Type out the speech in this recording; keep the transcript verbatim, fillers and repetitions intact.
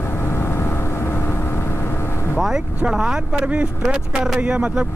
Bike चढ़ान पर भी stretch कर रही है, मतलब।